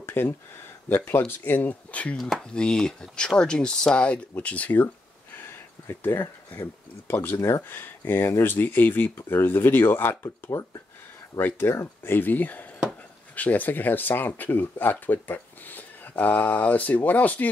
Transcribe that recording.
Pin that plugs into the charging side, which is here, right there. It plugs in there. And there's the AV, or the video output port right there, AV. Actually, I think it has sound too, output, but let's see, what else do you